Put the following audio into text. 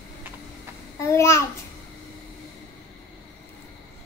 Red.